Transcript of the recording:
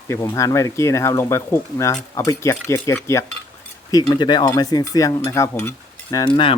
ที่ผมหั่นไว้ตะกี้นะครับ ลงไปคลุกนะ เอาไปเกียกเกียกเกียกเกียก พริกมันจะได้ออกมาเสี้ยงๆ นะครับผมนะ น้ำ